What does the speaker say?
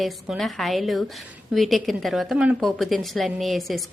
వేసుకుని ఆయిల్ వీటెక్కిన తర్వాత మనం పోపు దినుసులు అన్నీ వేసేసుకుని.